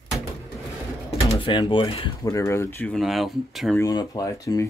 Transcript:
I'm a fanboy, whatever other juvenile term you want to apply to me.